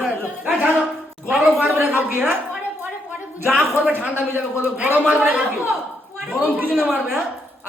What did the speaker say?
এই যা, যা। গরম মারবে না কাউকে, হ্যাঁ? পরে পরে পরে। যা করবে ঠান্ডা মেজাজে করবে, গরম মারবে না কাউকে। গরম কিছু না মারবে, হ্যাঁ?